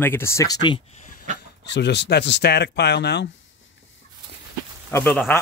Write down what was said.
Make it to 60. So just, that's a static pile now. I'll build a hot